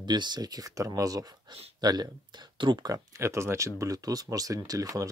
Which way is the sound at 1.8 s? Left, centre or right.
Right.